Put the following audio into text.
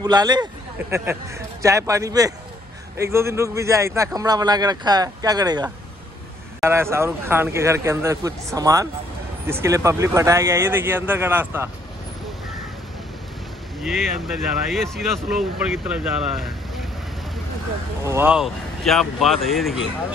बुला ले चाय पानी पे, एक दो दिन रुक भी जाए, इतना कमरा बना के रखा है, क्या करेगा। आ रहा है शाहरुख खान के घर के अंदर कुछ सामान जिसके लिए पब्लिक को हटाया गया। ये देखिए अंदर का रास्ता, ये अंदर जा रहा है, ये सीधा स्लो ऊपर की तरफ जा रहा है। वाह क्या बात है, ये देखिए।